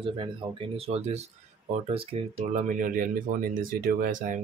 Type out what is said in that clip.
So friends, how can you solve this auto screen problem in your Realme phone? In this video guys, I am